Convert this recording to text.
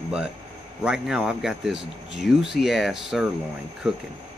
But right now I've got this juicy ass sirloin cooking.